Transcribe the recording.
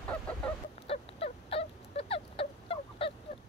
(no speech)